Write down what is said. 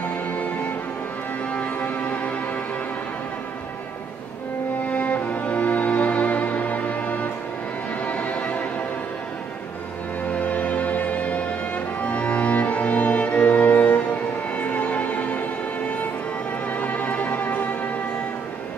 (no speech)